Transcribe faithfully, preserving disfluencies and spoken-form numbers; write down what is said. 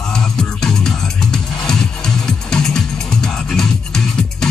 Purple light.